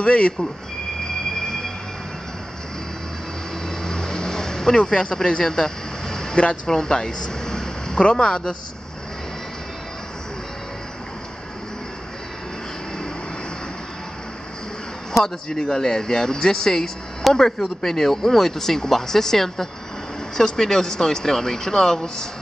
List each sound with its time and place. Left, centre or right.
0.0 s speech: left
3.8 s vehicle: centre
6.3 s speech: left
6.7 s a sound: centre
8.0 s speech: left
15.5 s speech: centre